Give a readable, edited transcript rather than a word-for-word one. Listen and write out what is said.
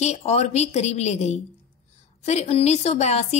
के और भी करीब ले गई। फिर 1982।